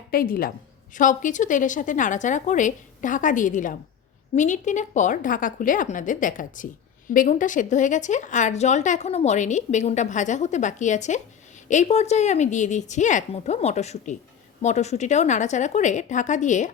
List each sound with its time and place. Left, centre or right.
0.1 s a woman's voice: left